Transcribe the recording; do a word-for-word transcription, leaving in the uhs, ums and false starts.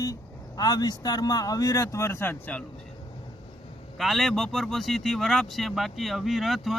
આ વિસ્તારમાં અવિરત વરસાદ ચાલુ છે. કાલે બપોર પછીથી વરાપશે, બાકી અવિરત.